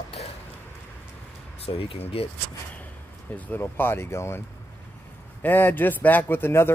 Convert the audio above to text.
So he can get his little potty going. And just back with another